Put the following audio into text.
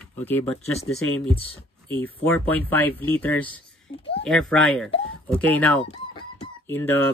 Okay, but just the same, it's a 4.5 liters air fryer. Okay, now in the